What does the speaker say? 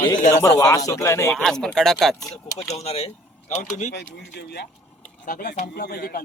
एक नंबर वास सुटलाय ना, एक वास पण कडकच. खूपच जेवणार आहे काऊन तुम्ही. सगळं संपला पाहिजे.